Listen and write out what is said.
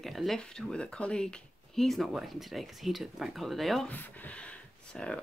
Get a lift with a colleague. He's not working today because he took the bank holiday off. So